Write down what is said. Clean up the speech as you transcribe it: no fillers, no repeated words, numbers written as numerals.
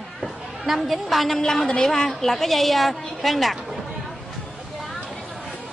59355 tình yêu ha, là cái dây khoan đặt.